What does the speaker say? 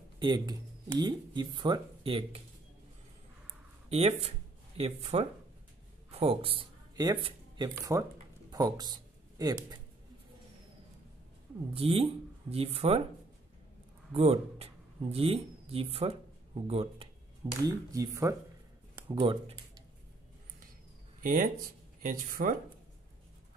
egg. E, E for egg. F, F for fox. F, F for fox. F. G, G for goat. G, G for goat. G, G for goat. H, H for